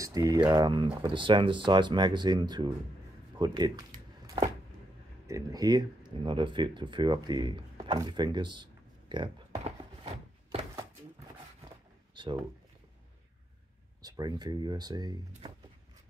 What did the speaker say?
The for the standard size magazine to put it in here in order to fill up the pinky fingers gap. So Springfield, USA.